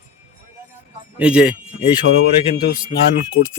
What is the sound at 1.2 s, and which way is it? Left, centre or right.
Speech, centre.